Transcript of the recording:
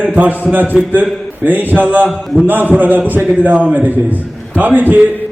Karşısına çıktık ve inşallah bundan sonra da bu şekilde devam edeceğiz. Tabii ki.